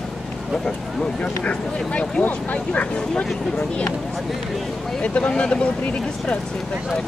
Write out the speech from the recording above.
Наташа, ну я же выставку не оплачивал. Это вам надо было при регистрации тогда.